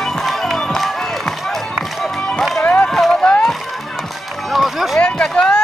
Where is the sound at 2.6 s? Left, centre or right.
Centre.